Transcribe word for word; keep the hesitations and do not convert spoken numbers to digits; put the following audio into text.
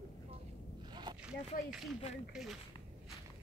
That's why you see bird trees.